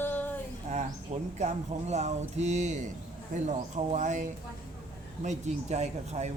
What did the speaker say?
ย ผลกรรมของเราที่ไปหลอกเขาไว้ ไม่จริงใจกับใคร